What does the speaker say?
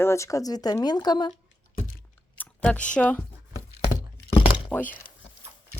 З вітамінками. Так що. Ой.